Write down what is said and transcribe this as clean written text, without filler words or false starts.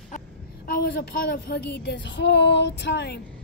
I was a part of Huggy this whole time.